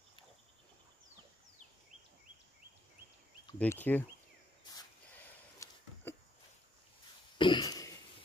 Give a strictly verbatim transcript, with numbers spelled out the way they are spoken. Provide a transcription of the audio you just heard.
देखिए।